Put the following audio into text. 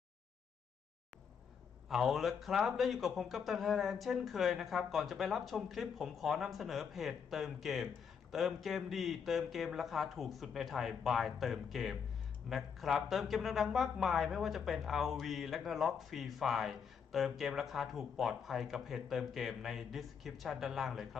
เอาละครับ และอยู่กับผมกัปตันไทยแลนด์เช่นเคยนะครับ ก่อนจะไปรับชมคลิปผมขอนำเสนอเพจเติมเกม เติมเกมดี เติมเกมราคาถูกสุดในไทย by เติมเกมนะครับ เติมเกมดังๆมากมาย ไม่ว่าจะเป็น ROV Ragnarok Free Fire เติมเกมราคาถูกปลอดภัยกับเพจเติมเกมใน description ด้านล่างเลยครับ